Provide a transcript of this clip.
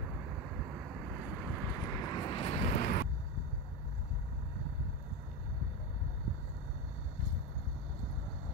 (no speech)